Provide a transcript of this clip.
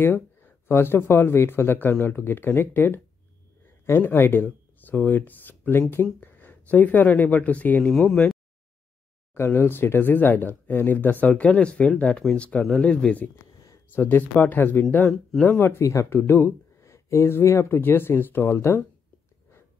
Here, first of all, wait for the kernel to get connected and idle. So it's blinking. So if you are unable to see any movement, kernel status is idle, and if the circle is filled, that means kernel is busy. So this part has been done. Now what we have to do is we have to just install the